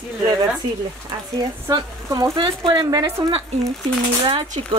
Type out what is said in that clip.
Reversible, así es. Son, como ustedes pueden ver, es una infinidad, chicos.